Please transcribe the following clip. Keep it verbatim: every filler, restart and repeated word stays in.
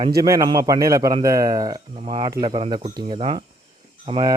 அஞ்சுமே நம்ம பண்ணையில் பிறந்த, நம்ம ஆட்டில் பிறந்த குட்டிங்க தான். நம்ம.